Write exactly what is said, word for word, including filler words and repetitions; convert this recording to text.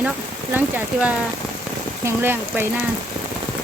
เนาะหลังจากที่ว่า แห้งแล้งไปนาน